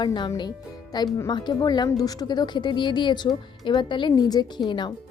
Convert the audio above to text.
নাম নেই। তাই মাকে বললাম, দুষ্টুকে তো খেতে দিয়ে দিয়েছো, এবার তাহলে নিজে খেয়ে নাও।